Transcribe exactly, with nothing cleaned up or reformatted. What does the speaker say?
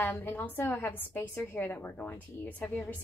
Um, and also I have a spacer here that we're going to use. Have you ever seen